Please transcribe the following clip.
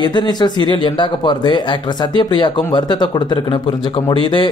எதிர்நீச்சல் serial எண்டாக போறது actor சத்யபிரியாக்கும் வருத்தத்தை கொடுத்திருக்குன்னு புரிஞ்சுக்க முடியுது.